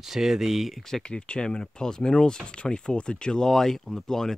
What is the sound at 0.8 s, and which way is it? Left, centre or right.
Speech, centre.